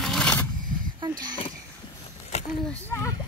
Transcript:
I'm tired. I'm gonna go sleep.